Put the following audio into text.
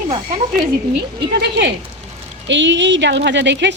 কেন ক্রেজি তুমি? এটা দেখে, এই ডাল ভাজা দেখে।